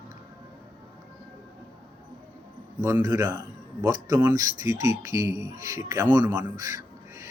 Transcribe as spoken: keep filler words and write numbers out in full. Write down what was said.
বন্ধুরা, বর্তমান স্থিতি কি, সে কেমন মানুষ?